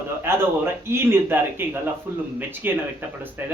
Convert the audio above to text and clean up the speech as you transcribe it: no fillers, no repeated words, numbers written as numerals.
ಯಾದವ್ ಅವರ ಈ ನಿರ್ಧಾರಕ್ಕೆ ಈಗೆಲ್ಲ ಫುಲ್ ಮೆಚ್ಚುಗೆಯನ್ನು ವ್ಯಕ್ತಪಡಿಸ್ತಾ ಇದ್ದಾರೆ.